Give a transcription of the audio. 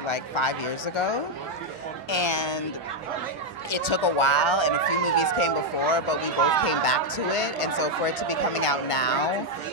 Like 5 years ago, and it took a while, and a few movies came before, but we both came back to it. And so for it to be coming out now,